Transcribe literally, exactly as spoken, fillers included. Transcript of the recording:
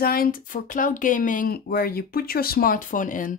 Designed for cloud gaming, where you put your smartphone in.